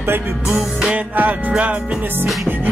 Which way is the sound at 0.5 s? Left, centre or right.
Right.